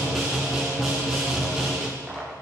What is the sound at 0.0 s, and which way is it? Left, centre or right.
Music, centre.